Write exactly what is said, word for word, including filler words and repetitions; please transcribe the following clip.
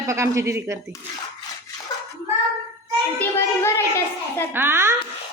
स्वयंपाक आमची दीदी करते. ते भारी व्हरायटी असतात. आ.